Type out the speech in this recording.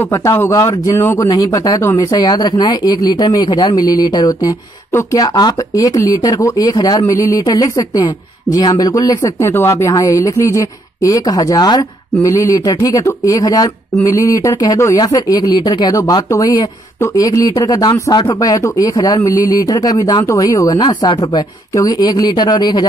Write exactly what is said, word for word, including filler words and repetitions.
पता होगा और जिन लोगों को नहीं पता है तो हमेशा याद रखना है, एक लीटर में एक हजार मिलीलीटर होते हैं। तो क्या आप एक लीटर को एक हजार मिलीलीटर लिख सकते हैं? जी हाँ, बिल्कुल लिख सकते हैं। तो आप यहाँ यही लिख लीजिए एक हजार मिलीलीटर, ठीक है। तो एक हजार मिलीलीटर कह दो या फिर एक लीटर कह दो, बात तो वही है। तो एक लीटर का दाम साठ रुपए है तो एक हजार मिलीलीटर का भी दाम तो वही होगा ना, साठ रुपए, क्योंकि एक लीटर और एक हजार।